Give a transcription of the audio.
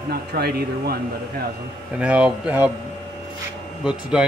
Not tried either one, but it has them. And what's the